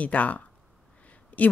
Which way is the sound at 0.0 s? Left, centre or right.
Left.